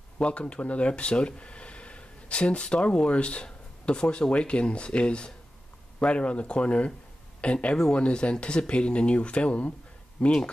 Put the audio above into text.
Welcome to another episode. Since Star Wars The Force Awakens is right around the corner and everyone is anticipating the new film, me